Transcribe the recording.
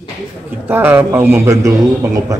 Kita mau membantu pengobatan.